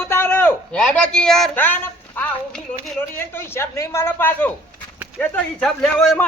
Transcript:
ઉતારો. હેડો કી યાર. તાન આ ઊભી લોંડી લોડી એને તો હિસાબ નહીં મળે પાછો. એ તો હિસાબ લેવો એમાં.